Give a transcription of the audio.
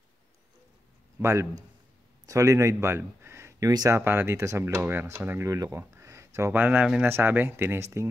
Valve. Solenoid valve. Yung isa para dito sa blower. So, nagluloko. So, paano namin nasabi? Tinesting.